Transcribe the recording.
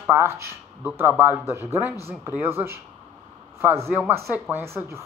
Parte do trabalho das grandes empresas fazer uma sequência de